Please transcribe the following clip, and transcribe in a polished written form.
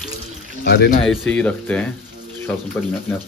आधे ना ऐसे ही रखते हैं।